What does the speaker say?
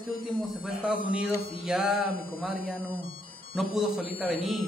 Este último se fue a Estados Unidos y ya mi comadre ya no pudo solita venir.